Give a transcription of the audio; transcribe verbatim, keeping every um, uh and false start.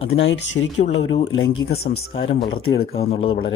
അതിനായിട്ട് ശരിക്കുള്ള ഒരു ലൈംഗിക സംസ്കാരം വളർത്തിയെടുക്കുക എന്നുള്ളത് വളരെ.